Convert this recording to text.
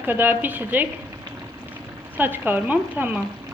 Kadar pişecek. Saç kavurmam tamam.